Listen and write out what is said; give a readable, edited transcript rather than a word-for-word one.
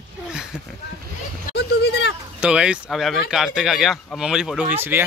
तो गाइस अब यहाँ पे कार्तिक आ गया और मम्मा जी फोटो खींच रही है।